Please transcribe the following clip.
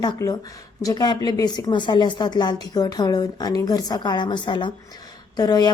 टाकलं. जे काय आपले बेसिक मसाले असतात, लाल तिखट, हळद आणि घरचा काळा मसाला, तर या.